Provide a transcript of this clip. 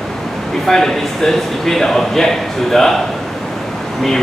We find the distance between the object to the mirror.